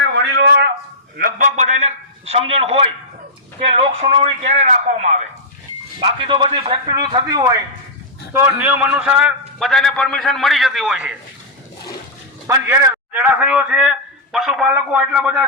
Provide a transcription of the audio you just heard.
વડીલો લગભગ બધાને સમજણ હોય કે લોક સુનાવણી ક્યારે રાખવામાં આવે. બાકી તો બધી ફેક્ટરીઓ થતી હોય તો નિયમ અનુસાર બધાને પરમિશન મળી જતી હોય છે, પણ જ્યારે જળાશયો છે, પશુપાલકો આટલા બધા.